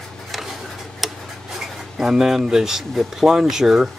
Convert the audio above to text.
And then the plunger.